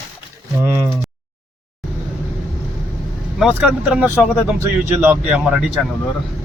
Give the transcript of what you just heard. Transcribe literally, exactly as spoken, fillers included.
नमस्कार मित्रांनो, स्वागत आहे तुमचं युजे लॉग या मराठी चॅनलवर.